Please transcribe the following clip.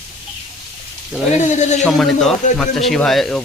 সম্মানিত মাছ চাষি ভাই ও।